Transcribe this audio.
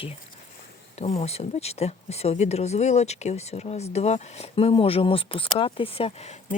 Тому ось, от бачите, ось від розвилочки, ось раз, два. Ми можемо спускатися. Не